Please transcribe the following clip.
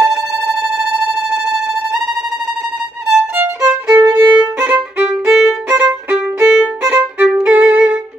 (no speech)